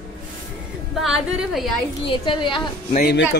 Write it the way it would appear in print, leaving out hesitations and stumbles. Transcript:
बहादुर है भैया, इसलिए चलो यार। नहीं, मैं।